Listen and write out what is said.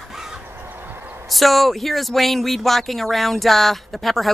So here is Wayne weed whacking around the pepper house.